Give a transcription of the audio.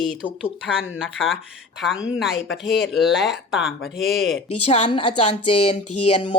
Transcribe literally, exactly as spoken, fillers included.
ทุกๆทท่านนะคะ ทั้งในประเทศและต่างประเทศ ดิฉันอาจารย์เจนเทียน